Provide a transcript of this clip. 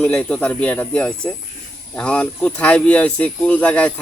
মিলাই তো তার বিয়েটা দেওয়া হয়েছে। এখন কোথায় বিয়ে হয়েছে, কোন জায়গায়।